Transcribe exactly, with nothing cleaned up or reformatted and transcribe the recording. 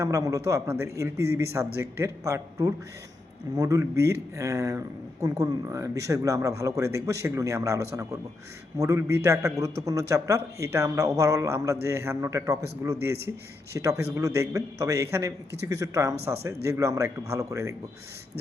আমরা মূলত আপনাদের এলপিজিবি সাবজেক্টের পার্ট টুর মডুল বির কোন কোন বিষয়গুলো আমরা ভালো করে দেখব সেগুলো নিয়ে আমরা আলোচনা করব। মডুল বিটা একটা গুরুত্বপূর্ণ চ্যাপ্টার। এটা আমরা ওভারঅল আমরা যে হ্যান্ড নোটের টপিক্সগুলো দিয়েছি সেই টপিক্সগুলো দেখবেন। তবে এখানে কিছু কিছু টার্মস আছে যেগুলো আমরা একটু ভালো করে দেখব।